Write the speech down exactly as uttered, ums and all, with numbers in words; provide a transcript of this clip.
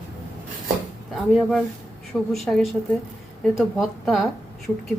আমি আবার সবুজ শাকের সাথে, এটা তো ভর্তা, শুটকি।